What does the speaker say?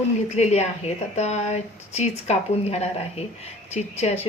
घेतलेली आहेत. आता चीज कापून घेणार आहे. चीजचे असे.